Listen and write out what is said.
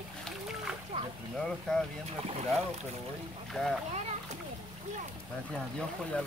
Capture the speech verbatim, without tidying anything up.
De primero lo estaba viendo estirado, pero hoy ya, gracias a Dios, pues ya.